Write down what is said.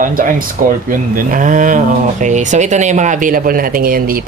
Tsaka yung Scorpion din. Ah, okay. So, ito na yung mga available natin ngayon dito.